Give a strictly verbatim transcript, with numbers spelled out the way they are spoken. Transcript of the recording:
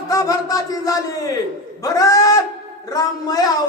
भरताची झाली. भरत राममय.